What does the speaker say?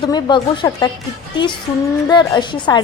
तुम्ही बघू शकता किती सुंदर अशी साडी.